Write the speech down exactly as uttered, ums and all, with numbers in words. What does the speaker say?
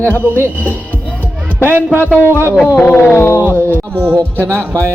นะครับตรงนี้ เป็นประตูครับโอ้โห หมู่หกชนะไป